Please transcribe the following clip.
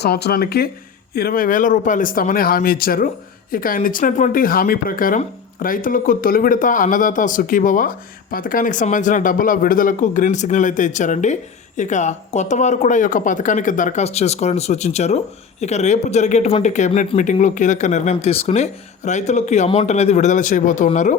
సంవత్సరానికి 20,000 రూపాయలు ఇస్తామని హామీ ఇచ్చారు. ఇక ఆయన ఇచ్చినటువంటి హామీ ప్రకారం రైతులకు తొలి విడత అన్నదాత సుఖీభవ పథకానికి సంబంధించిన డబ్బుల విడుదలకు గ్రీన్ సిగ్నల్ అయితే ఇచ్చారండి. ఇక కొత్త వారు కూడా ఈ యొక్క పథకానికి దరఖాస్తు చేసుకోవాలని సూచించారు. ఇక రేపు జరిగేటువంటి కేబినెట్ మీటింగ్లో కీలక నిర్ణయం తీసుకుని రైతులకు ఈ అమౌంట్ అనేది విడుదల చేయబోతున్నారు.